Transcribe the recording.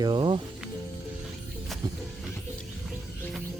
요.